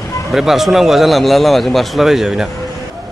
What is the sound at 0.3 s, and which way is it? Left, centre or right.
Speech, centre.